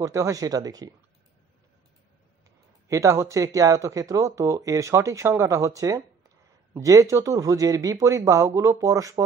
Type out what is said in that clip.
করতে হয় সেটা দেখি। এটা হচ্ছে একটি আয়তক্ষেত্র। তো এর সঠিক সংজ্ঞাটা হচ্ছে যে চতুর্ভুজের বিপরীত বাহুগুলো পরস্পর।